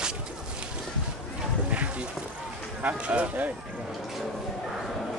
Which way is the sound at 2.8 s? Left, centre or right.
Right.